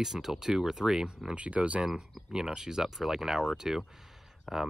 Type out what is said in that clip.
Until 2 or 3, and then she goes in, you know, she's up for like an hour or two.